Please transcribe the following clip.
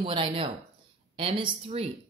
What I know. M is 3.